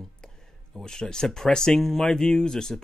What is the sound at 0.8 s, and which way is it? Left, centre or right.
A man's voice, centre.